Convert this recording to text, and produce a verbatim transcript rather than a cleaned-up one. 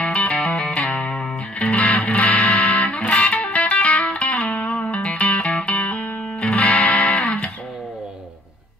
はあ。